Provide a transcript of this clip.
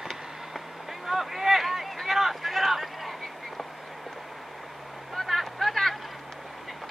仕掛けろ仕掛けろ。